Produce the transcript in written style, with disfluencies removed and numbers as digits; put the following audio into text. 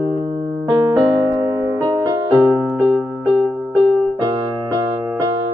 (no speech)